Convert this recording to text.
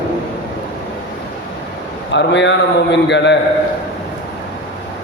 அருமையான மூமின்களே,